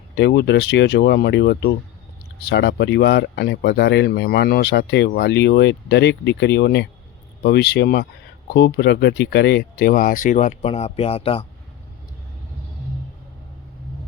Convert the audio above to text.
તેવું દ્રશ્ય જોવા મળ્યું હતું. શાળા પરિવાર અને પધારેલ મહેમાનો સાથે વાલીઓએ દરેક દીકરીઓને ભવિષ્યમાં ખૂબ પ્રગતિ કરે તેવા આશીર્વાદ પણ આપ્યા હતા.